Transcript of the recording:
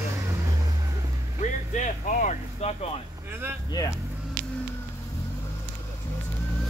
Rear diff hard, you're stuck on it. Is it? Yeah.